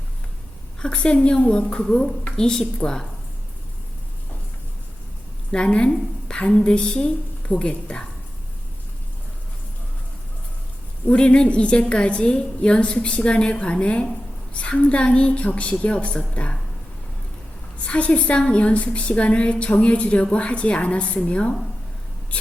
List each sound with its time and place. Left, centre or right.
0.8 s a woman's voice: centre
5.5 s a woman's voice: centre
11.0 s a woman's voice: left
17.7 s a woman's voice: left